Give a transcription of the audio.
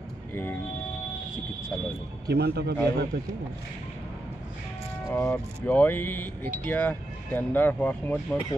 এই চিকিৎসালয় হ'ব। কিমান টকা ব্যয় হয় পাইছে? ব্যয় এতিয়া টেণ্ডাৰ হোৱাৰ সময়ত মই ক'ব।